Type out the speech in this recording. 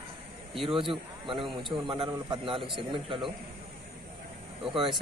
ఈరోజు మనం ముంచంగిపుట్టు మండలంలో 14 సెగ్మెంట్లలో ఒక